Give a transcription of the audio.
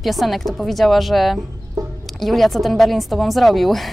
Piosenek, to powiedziała, że Julia, co ten Berlin z tobą zrobił?